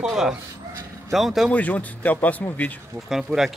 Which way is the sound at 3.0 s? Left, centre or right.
Centre.